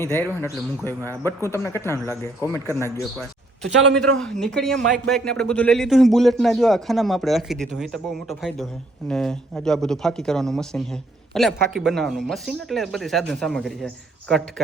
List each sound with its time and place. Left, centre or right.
0.0 s a man's voice: centre